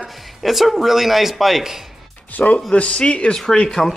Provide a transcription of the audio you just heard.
It's a really nice bike. So the seat is pretty comfortable.